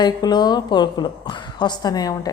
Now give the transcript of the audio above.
లైకులు పోకులు వస్తూనే ఉంటాయి.